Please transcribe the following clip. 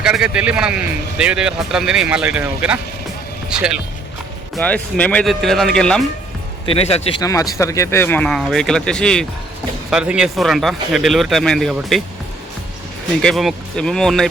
అక్కడికైతే వెళ్ళి మనం దేవి దగ్గర సత్రం తిని మళ్ళీ రిటర్న్, ఓకేనా? చలో గాయస్, మేమైతే తినేదానికి వెళ్ళాం, తినేసి వచ్చేసినాం. వచ్చేసరికి అయితే మన వెహికల్ వచ్చేసి సర్వీసింగ్ చేస్తారంట, డెలివరీ టైం అయింది కాబట్టి. ఇంకా ఏమేమో ఉన్నాయి.